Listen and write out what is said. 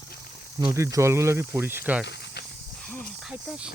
নদীর জলগুলো কি পরিষ্কার? হ্যাঁ, খাইতে।